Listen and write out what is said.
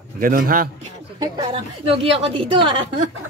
Ganun ha. Parang lugi ako dito ah.